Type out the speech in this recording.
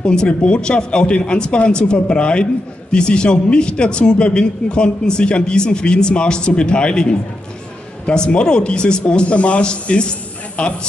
Unsere Botschaft auch den Ansbachern zu verbreiten, die sich noch nicht dazu überwinden konnten, sich an diesem Friedensmarsch zu beteiligen. Das Motto dieses Ostermarschs ist: Ab